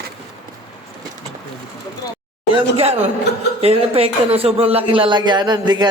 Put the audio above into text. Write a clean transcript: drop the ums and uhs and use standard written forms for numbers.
Yan, Gar. Yung epekto ng sobrang laking lalagyanan, di ka.